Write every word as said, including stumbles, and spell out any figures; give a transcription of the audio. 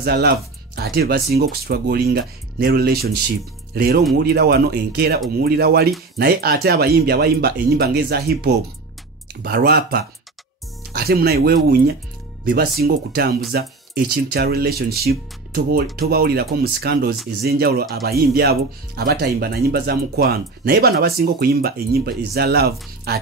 Za love ate bebasinga okustrugglinga ne relationship. Leero omuwulira wano, enkeera omuwulira wali. Naye ate abayimbi abayimba enyimba ng'eza hip hop, barapa, ate munaye weewuunya be basinga okutambuza ekintu kya relationship. Tobawulirako mu scandals ez'enjawulo abayimbi abo abatayimba na nyimba za mukwano. Naye bano abasinga okuyimba enyimba eza love.